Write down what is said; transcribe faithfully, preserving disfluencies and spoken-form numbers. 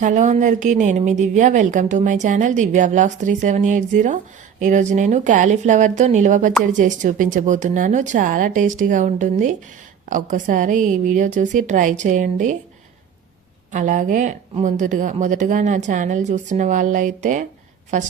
Hello అందరికీ, నేను మీ దివ్య. Welcome to my channel Divya vlogs three seven eight zero. ఈరోజు నేను క్యాలీఫ్లవర్తో నిల్వ పచ్చడి చేసి చూపించబోతున్నాను. చాలా టేస్టీగా ఉంటుంది. ఒక్కసారి ఈ వీడియో చూసి ట్రై చేయండి. అలాగే ముందుగా మొదటగా నా ఛానల్ చూస్తున్న వాళ్ళైతే ఫస్ట్.